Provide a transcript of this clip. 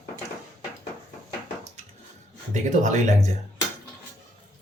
দেখে তো ভালোই লাগছে।